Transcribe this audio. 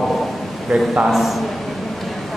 เร็คตัส